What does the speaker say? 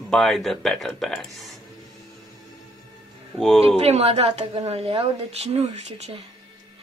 Buy the Battle Pass. Wow. E prima dată când îl iau, deci nu știu ce.